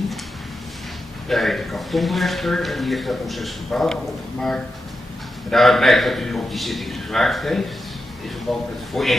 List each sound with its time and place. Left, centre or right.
1.3 s speech: centre